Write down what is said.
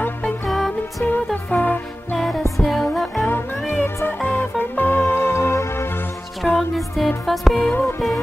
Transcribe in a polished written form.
Up and coming to the fore, let us hail our alma mater evermore. Strong and steadfast we will be.